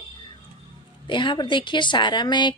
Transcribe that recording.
तो यहाँ पर देखिए सारा मैं